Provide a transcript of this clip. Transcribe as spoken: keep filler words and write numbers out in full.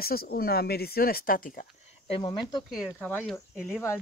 Eso es una medición estática. El momento que el caballo eleva el